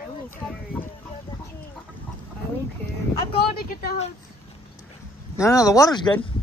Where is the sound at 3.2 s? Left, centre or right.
Centre.